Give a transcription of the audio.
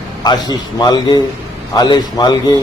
Ashish Malge, Alesh Malge.